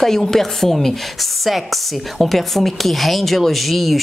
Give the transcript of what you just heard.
Aí um perfume sexy, um perfume que rende elogios.